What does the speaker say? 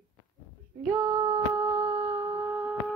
Yo.